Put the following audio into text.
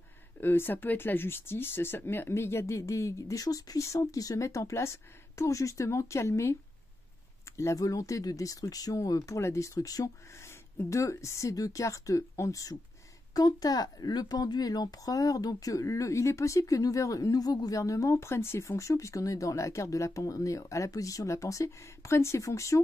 Ça peut être la justice, mais il y a des choses puissantes qui se mettent en place pour justement calmer la volonté de destruction, pour la destruction de ces deux cartes en dessous. Quant à le pendu et l'empereur, donc il est possible que le nouveau gouvernement prenne ses fonctions, puisqu'on est dans la carte de la, on est à la position de la pensée, prenne ses fonctions.